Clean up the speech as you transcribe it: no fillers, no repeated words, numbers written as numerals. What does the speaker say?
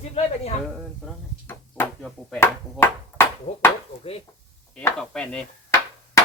10 เลยไปนี่ฮะ เออ ตัวนั้นแหละ ปูเจือปูแป้น ปูหก ปูหก ปูหก โอเค โอเค ตอกแป้นเด้